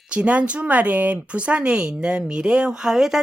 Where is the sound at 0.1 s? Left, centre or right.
Right.